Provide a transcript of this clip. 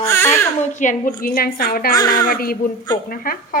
ป้ายข้อมือเขียนบุตรหญิงนางสาวดาราวดีบุญปกนะคะ